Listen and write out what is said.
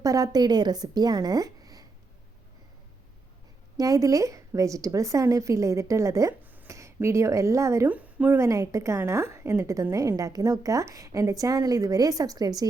പറാത്തയുടെ റെസിപ്പിയാണ്. ഞാൻ ഇതിൽ വെജിറ്റബിൾസാണ് ഫിൽ ചെയ്തിട്ടുള്ളത്. വീഡിയോ എല്ലാവരും മുഴുവനായിട്ട് കാണുക, എന്നിട്ടിതൊന്ന് ഉണ്ടാക്കി നോക്കുക. എന്റെ ചാനൽ ഇതുവരെ സബ്സ്ക്രൈബ്.